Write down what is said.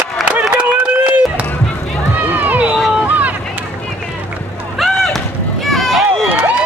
Way to go, Emily!